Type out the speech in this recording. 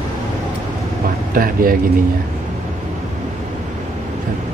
Patah dia gininya.